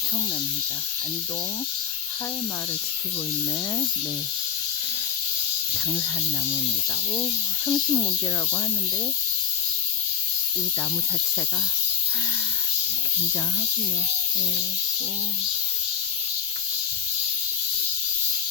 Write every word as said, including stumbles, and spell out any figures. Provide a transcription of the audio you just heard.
엄청납니다. 안동 하회마을을 지키고 있는, 네, 당산나무입니다. 오, 삼십목이라고 하는데 이 나무 자체가 굉장하군요. 예, 오.